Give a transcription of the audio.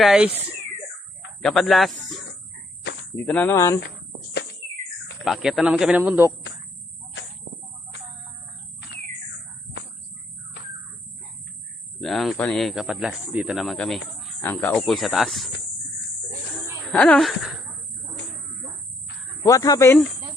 Guys, kapadlas. Dito na naman. Paakyat na naman kami ng bundok. Ang pan eh, kapadlas. Dito naman kami. Ang kaukoy sa taas. Ano? What happened?